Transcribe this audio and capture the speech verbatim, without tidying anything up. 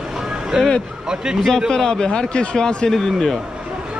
Evet. Muzaffer abi, herkes şu an seni dinliyor.